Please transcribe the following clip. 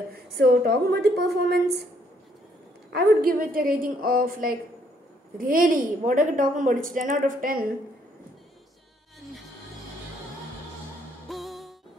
So talking about the performance, I would give it a rating of like, really, what are you talking about? It's 10 out of 10.